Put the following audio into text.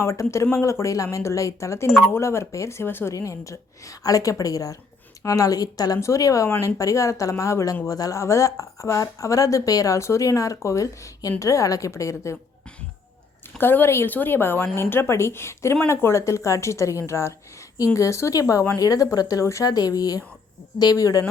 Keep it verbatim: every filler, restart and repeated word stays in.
மாவட்டம் திருமங்கலக்குடியில் அமைந்துள்ள இத்தலத்தின் மூலவர் பெயர் சிவசூரியன் என்று அழைக்கப்படுகிறார். ஆனால் இத்தலம் சூரிய பகவானின் பரிகார தலமாக விளங்குவதால் அவ அவர் அவரது பெயரால் சூரியனார் கோவில் என்று அழைக்கப்படுகிறது. கருவறையில் சூரிய பகவான் நின்றபடி திருமண கோலத்தில் காட்சி தருகின்றார். இங்கு சூரிய பகவான் இடது புறத்தில் உஷா தேவி தேவியுடனும்.